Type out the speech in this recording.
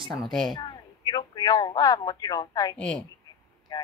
したので。 164はもちろん最新。